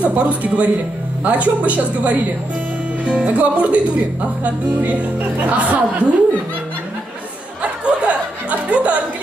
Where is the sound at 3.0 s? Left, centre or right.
Right.